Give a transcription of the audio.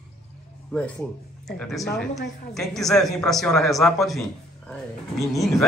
Não é assim? É desse jeito. Quem quiser vir pra senhora rezar, pode vir. Ah, é. Menino, velho.